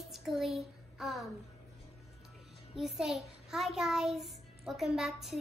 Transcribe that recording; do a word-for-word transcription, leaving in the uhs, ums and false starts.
Basically, um, you say, hi guys, welcome back to